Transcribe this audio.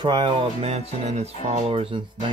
Trial of Manson and his followers in